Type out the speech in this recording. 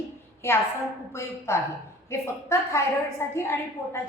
हे आसन उपयुक्त आहे. हे फक्त थायरॉइडसाठी आणि पोटाच्या.